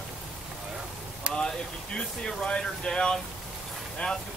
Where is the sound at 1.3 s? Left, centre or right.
Centre.